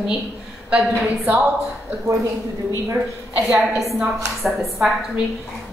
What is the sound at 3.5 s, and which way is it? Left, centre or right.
A woman's voice, centre.